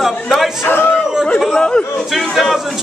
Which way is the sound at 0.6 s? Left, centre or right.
Left.